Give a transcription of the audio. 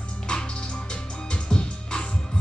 (no speech)